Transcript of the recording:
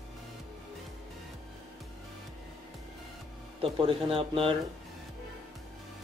তারপর এখানে আপনার